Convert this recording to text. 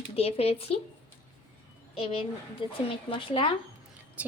দিয়ে ফেলেছি। এবার যাচ্ছে মিট মশলা।